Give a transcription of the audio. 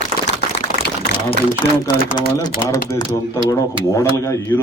మా సంక్షేమ కార్యక్రమాలే భారతదేశం అంతా కూడా ఒక మోడల్గా ఈ.